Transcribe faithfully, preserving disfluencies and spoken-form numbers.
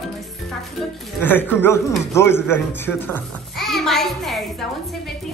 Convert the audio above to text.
Mas tá tudo aqui, ó. É, comeu uns dois a viagem inteira. E mais nerds, aonde você vê tem.